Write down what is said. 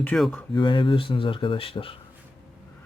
Yok. Güvenebilirsiniz arkadaşlar.